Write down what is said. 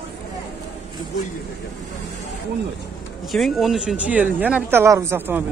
2013 yil yana bitta Largus avtomobili.